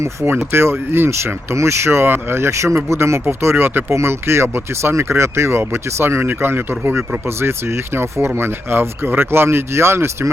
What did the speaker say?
Фоні бути іншим, тому що якщо ми будемо повторювати помилки або ті самі креативи, або ті самі унікальні торгові пропозиції, їхнє оформлення в рекламній діяльності, ми